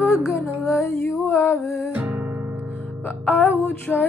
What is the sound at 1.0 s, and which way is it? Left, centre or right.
Music, left.